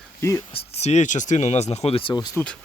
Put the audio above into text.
І з цієї частини у нас знаходиться ось тут.